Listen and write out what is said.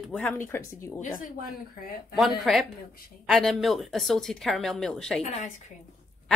How many crepes did you order? Just like one crepe. One crepe milkshake. And a salted caramel milkshake. And ice cream.